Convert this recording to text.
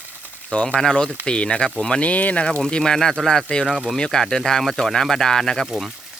2564 นะครับผมวันนี้นะครับผมทีมงานหน้าโซลาร์เซลล์นะครับผมมีโอกาสเดินทางมาเจาะน้ำบาดาลนะครับผม